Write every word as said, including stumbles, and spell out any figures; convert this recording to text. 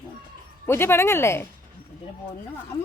പൂജ പിണങ്ങല്ലേ? ഇതിന് പൊന്നു. അമ്മ.